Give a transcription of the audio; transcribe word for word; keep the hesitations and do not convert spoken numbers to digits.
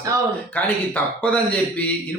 అవును. కానీ ఇది తప్పదని చెప్పి.